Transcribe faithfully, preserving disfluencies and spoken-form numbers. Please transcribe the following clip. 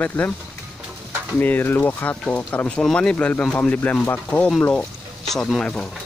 Bethlehem. Mi really work hard for karam small money blo help family blem back home lo South Maewo.